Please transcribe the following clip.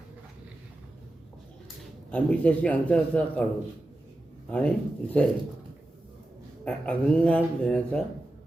आम्ही त्याची अंतर्यात्रा काढू आणि तिथे अग्निदान देण्याचा.